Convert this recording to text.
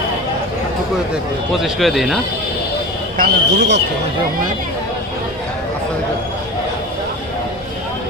একটু করে দেখবে। 25 করে দিই না? কানে জোর কথা। আচ্ছা।